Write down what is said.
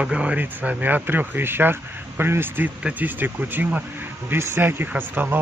Поговорить с вами о трех вещах, провести статистику Тима без всяких остановок.